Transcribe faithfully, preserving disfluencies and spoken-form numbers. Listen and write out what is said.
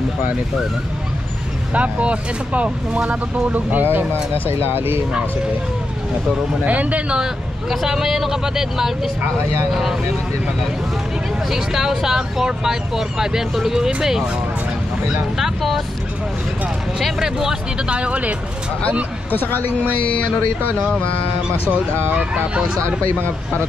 Mukha nito, no? Tapos, ito po, yung mga natutulog dito. Ah, yung mga nasa ilalim. Oh, sige. Naturo mo na lang. And then, no, kasama yan ng kapatid, Maltese po. Ah, ayan. Oh, meron din pala. six thousand, four five, four five. Yan, tulog yung iba eh. Oo, ayan. Okay lang. Tapos, syempre bukas dito tayo ulit. Ah, an- kung sakaling may ano rito, no, ma- ma-sold out, tapos ano pa yung mga para